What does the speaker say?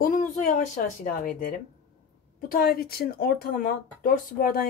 Unumuzu yavaş yavaş ilave edelim. Bu tarif için ortalama 4 su bardağına